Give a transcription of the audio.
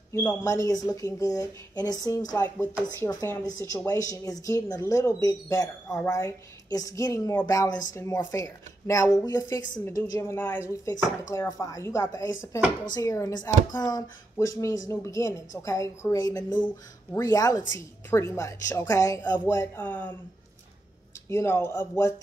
You know, money is looking good. And it seems like with this here family situation, it's getting a little bit better, all right? It's getting more balanced and more fair. Now, what we are fixing to do, Gemini, is we fixing to clarify. You got the Ace of Pentacles here in this outcome, which means new beginnings, okay? Creating a new reality, pretty much, okay? Of what, you know, of what